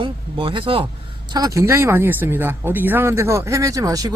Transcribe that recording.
뭐 해서 차가 굉장히 많이 있습니다. 어디 이상한 데서 헤매지 마시고.